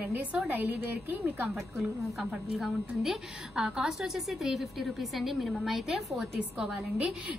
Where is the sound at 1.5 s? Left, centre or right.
Centre.